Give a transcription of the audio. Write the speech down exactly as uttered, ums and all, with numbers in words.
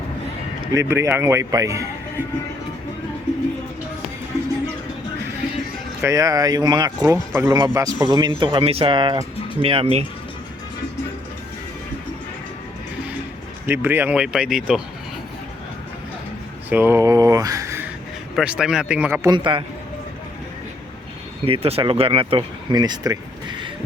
Libre ang wifi. Kaya yung mga crew, pag lumabas, pag huminto kami sa Miami, libre ang wifi dito. So, first time nating makapunta dito sa lugar na to, ministry.